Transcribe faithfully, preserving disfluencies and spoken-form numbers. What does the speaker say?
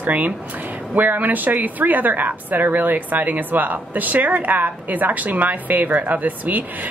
Screen, where I'm gonna show you three other apps that are really exciting as well. The SHAREit app is actually my favorite of the suite.